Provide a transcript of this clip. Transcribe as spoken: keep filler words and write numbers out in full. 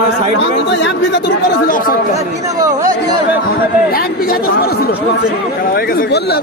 অন্তত এক বিঘাতের উপরে ছিল অফসাইডটা, এক বিঘাতের উপরে ছিল। বললে।